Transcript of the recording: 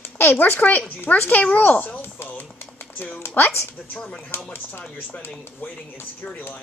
Hey, where's K. Rool? Cell phone to What? Determine how much time you're spending waiting in security lines.